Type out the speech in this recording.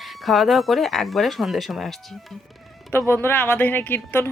খাওয়া দাওয়া করে একবারে সন্ধ্যের সময় আসছি। তো বন্ধুরা, আমাদের এখানে কীর্তন।